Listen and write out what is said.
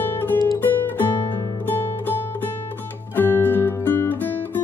(no speech)